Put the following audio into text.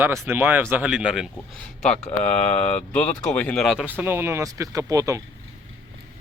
Зараз немає взагалі на ринку. Так, додатковий генератор встановлений у нас під капотом.